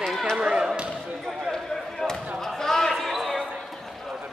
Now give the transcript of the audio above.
Camarillo.